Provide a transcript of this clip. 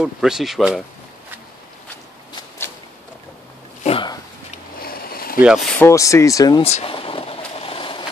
British weather. We have four seasons.